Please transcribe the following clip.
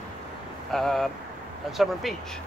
And Severn Beach.